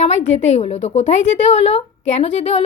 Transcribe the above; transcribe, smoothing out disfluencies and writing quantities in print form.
আমায় যেতেই হলো। তো কোথায় যেতে হলো, কেন যেতে হলো?